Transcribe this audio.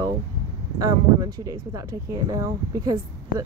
More than 2 days without taking it now, because